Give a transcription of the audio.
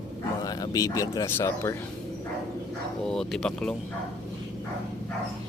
Mga baby grasshopper o tipaklong.